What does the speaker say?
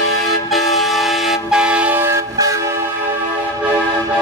(no speech)